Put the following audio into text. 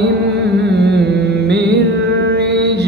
من.